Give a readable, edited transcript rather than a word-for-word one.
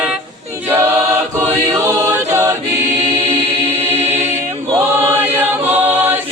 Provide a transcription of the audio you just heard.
Дякую тобі, моя.